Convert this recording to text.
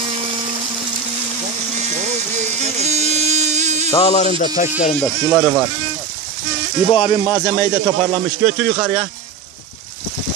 Dağlarında, taşlarında suları var. İbo abim malzemeyi de toparlamış. Götür yukarıya.